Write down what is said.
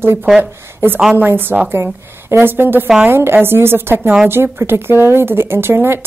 Simply put, is online stalking. It has been defined as use of technology, particularly the internet,